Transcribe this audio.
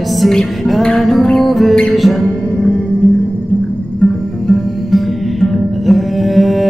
See a new vision.